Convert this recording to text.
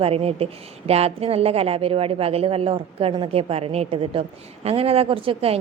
പറയുന്നത് കേട്ട്. രാത്രി നല്ല കലാപരിപാടി, പകൽ നല്ല ഉറക്കമാണെന്നൊക്കെ പറയുന്നത് കേട്ടത് കേട്ടോ. അങ്ങനെ അതാ കുറച്ചൊക്കെ.